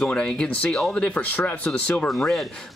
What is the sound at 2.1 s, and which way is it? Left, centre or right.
Speech, centre.